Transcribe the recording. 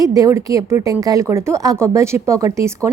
దేవుడికి ఎప్పుడు టెంకాయలు కొడుతూ ఆ కొబ్బరి చిప్ప ఒకటి తీసుకొని.